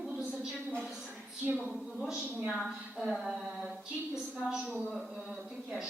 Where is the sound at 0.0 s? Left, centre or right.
Centre.